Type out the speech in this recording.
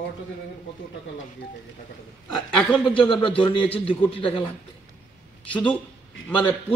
কত টাকা লাগবে টাকাটা? এখন পর্যন্ত আমরা ধরে নিয়েছি 2 কোটি টাকা লাগবে শুধু মানে।